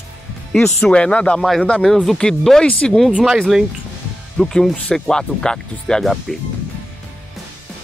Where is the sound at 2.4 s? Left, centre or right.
Centre.